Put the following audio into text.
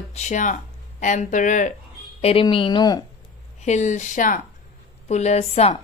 బొచ్చ, ఎంపరర్, ఎరిమీను, హిల్షా, పులస.